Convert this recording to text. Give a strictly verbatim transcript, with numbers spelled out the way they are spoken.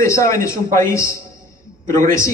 Ustedes saben, es un país progresista.